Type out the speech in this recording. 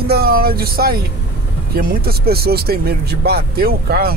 Na hora de sair, porque muitas pessoas têm medo de bater o carro.